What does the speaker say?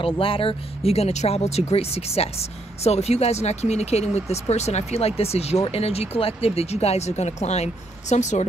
A ladder, you're going to travel to great success. So if you guys are not communicating with this person, I feel like this is your energy, collective, that you guys are going to climb some sort